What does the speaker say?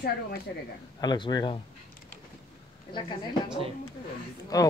That looks weird, huh? Es la canela, ¿no? Oh.